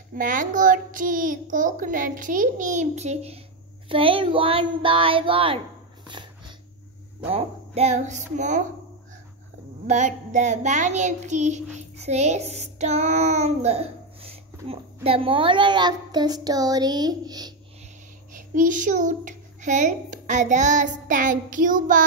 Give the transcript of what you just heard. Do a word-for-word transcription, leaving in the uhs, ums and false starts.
Mango tree, coconut tree, neem tree fell one by one. No, the small, but the banyan tree stays strong. The moral of the story, we should help others. Thank you. Bye.